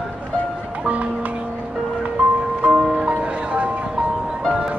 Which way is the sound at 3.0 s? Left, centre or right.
Right.